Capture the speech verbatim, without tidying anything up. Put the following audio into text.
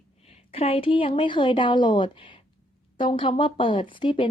ใครที่ยังไม่เคยดาวน์โหลด ตรงคำว่าเปิดที่เป็น